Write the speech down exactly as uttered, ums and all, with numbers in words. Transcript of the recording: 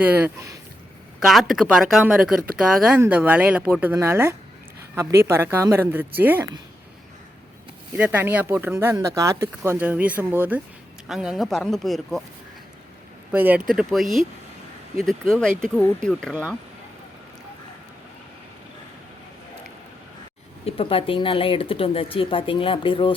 காற்றுக்கு பறக்காமல் இருக்கிறதுக்காக இந்த வலையில் போட்டதுனால அப்படியே பறக்காமல் இருந்துருச்சு. இதை தனியாக போட்டிருந்தா அந்த காற்றுக்கு கொஞ்சம் வீசும்போது அங்கங்கே பறந்து போயிருக்கும். இப்போ இதை எடுத்துகிட்டு போய் இதுக்கு வயிற்றுக்கு ஊட்டி விட்டுறலாம். இப்போ பார்த்தீங்கன்னா எல்லாம் எடுத்துகிட்டு வந்தாச்சு. பார்த்தீங்களா, அப்படியே ரோஸ்.